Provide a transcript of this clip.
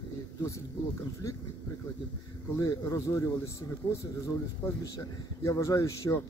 І досить було конфліктних прикладів, коли розорювались сінокоси, розорювались пастбища. Я вважаю, що